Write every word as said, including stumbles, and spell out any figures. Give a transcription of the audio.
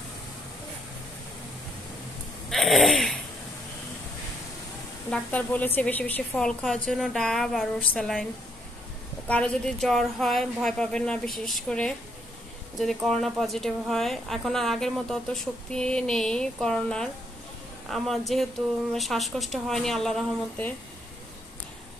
Doctor বলেছে বেশি বেশি ফল খাওয়ার জন্য, ডাব আর ওরস্যালাইন। কারো যদি জ্বর হয় ভয় পাবেন না, বিশেষ করে যদি করোনা পজিটিভ হয়। এখন আর আগের মতো অত শক্তি নেই করোনার। আমার যেহেতু শ্বাসকষ্ট হয়নি আল্লাহ রহমতে।